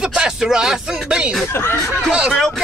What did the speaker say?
The pasta, rice and beans.